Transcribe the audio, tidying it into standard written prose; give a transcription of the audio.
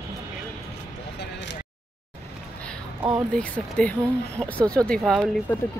और देख सकते हो, सोचो दीपावली पर तो।